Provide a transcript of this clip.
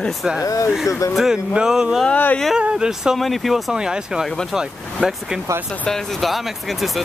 What is that? Yeah, because they're Dude, no lie, yeah. There's so many people selling ice cream, like a bunch of like Mexican paisa statuses, but I'm Mexican too, so.